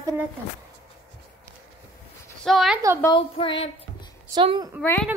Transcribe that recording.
So at the boat ramp, some random.